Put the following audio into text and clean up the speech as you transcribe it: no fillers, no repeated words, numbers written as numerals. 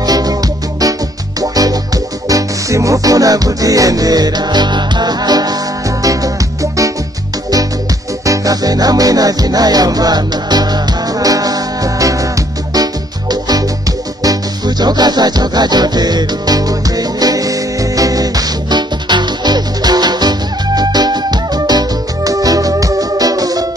Simufuna kutiyendera kapena mwina tinayambana kuchoka sachoka chotero.